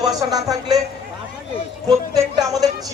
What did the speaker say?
ভালোবাসা না থাকলে প্রত্যেকটা আমাদের।